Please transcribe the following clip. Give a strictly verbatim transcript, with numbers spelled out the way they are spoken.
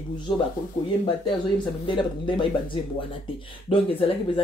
Buzoba, akoki koyemba te, azoyembisa mindele, bato mindele bayeba nzembo wana te. Donc ezalaki mpenza.